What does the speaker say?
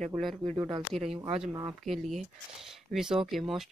Regular video डालती रही हूँ। आज मैं आपके लिए विसो के मोस्ट।